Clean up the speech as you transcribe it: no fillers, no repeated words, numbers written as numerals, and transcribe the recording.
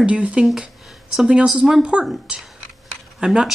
Or do you think something else is more important? I'm not